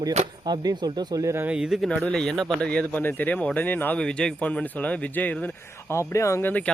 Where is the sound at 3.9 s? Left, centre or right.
Centre.